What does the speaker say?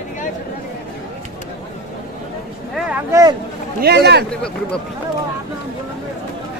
নিয়ে যান।